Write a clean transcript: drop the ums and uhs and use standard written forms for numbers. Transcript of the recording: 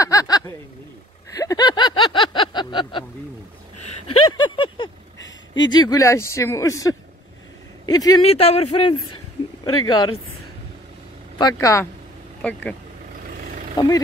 Pay me for inconvenience. Иди, гулящий муж. If you meet our friends, regards. Пока. Пока. А мы